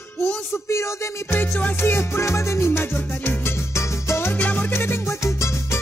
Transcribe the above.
Un suspiro de mi pecho, así es prueba de mi mayor cariño. Porque el amor que te tengo a ti.